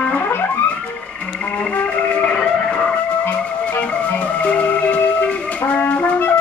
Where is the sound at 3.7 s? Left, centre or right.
Left.